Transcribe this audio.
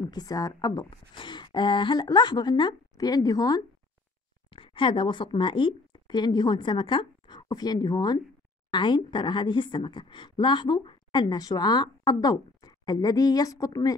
انكسار الضوء. هلا لاحظوا عندنا في عندي هون هذا وسط مائي، في عندي هون سمكة، وفي عندي هون عين ترى هذه السمكة. لاحظوا أن شعاع الضوء الذي يسقط.